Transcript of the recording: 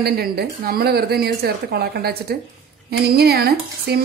Content ഉണ്ട്. നമ്മൾ വെറുതെ ഇനി അത് ചേർത്ത് കൊളാക്കണ്ട വെച്ചിട്ട് ഞാൻ ഇങ്ങനെയാണ്.